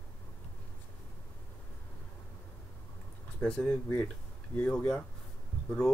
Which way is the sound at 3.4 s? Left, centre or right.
Centre.